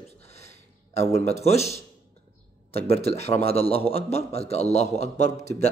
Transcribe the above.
أول ما تخش تكبيرة الإحرام عاد الله أكبر، بعد كده الله أكبر بتبدأ.